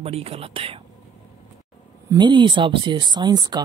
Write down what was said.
बड़ी गलत है। मेरे हिसाब से साइंस का।